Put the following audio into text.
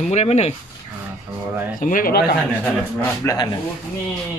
Samurai mana? Ha, samurai. Samurai kat belakang. Sana, sana. Ha, sebelah sana. Oh, sini.